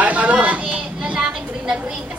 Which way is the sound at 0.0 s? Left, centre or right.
Right.